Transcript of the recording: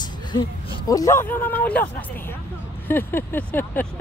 U lodhë, mama, u lodhë, mas te.